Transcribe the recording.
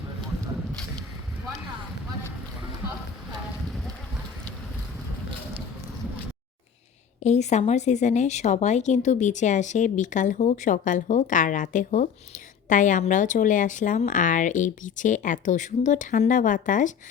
এই সামার সিজনে সবাই কিন্তু বিচে আসে, বিকাল হোক, সকাল হোক আর রাতে হোক। তাই আমরাও চলে আসলাম। আর এই বিচে এত সুন্দর ঠান্ডা বাতাস।